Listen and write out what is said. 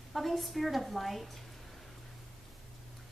Loving Spirit of Light,